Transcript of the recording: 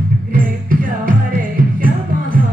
രക്ഷ രക്ഷ.